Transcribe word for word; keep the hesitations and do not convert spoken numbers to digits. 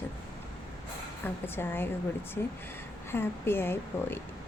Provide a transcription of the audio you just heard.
അപ്പോൾ ചായയൊക്കെ കുടിച്ച് ഹാപ്പിയായി പോയി.